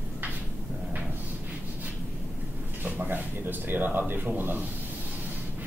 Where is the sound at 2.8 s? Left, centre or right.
Right.